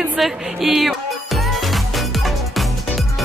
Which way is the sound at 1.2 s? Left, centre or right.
Centre.